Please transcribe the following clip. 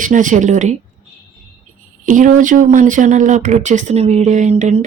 కృష్ణ చెల్లూరి. ఈరోజు మన ఛానల్లో అప్లోడ్ చేస్తున్న వీడియో ఏంటంటే,